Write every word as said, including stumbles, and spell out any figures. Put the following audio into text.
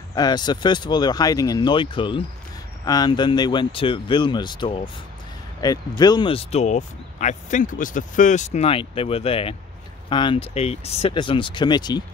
Uh, so first of all, they were hiding in Neukölln, and then they went to Wilmersdorf. At Wilmersdorf, I think it was the first night they were there, and a citizens' committee.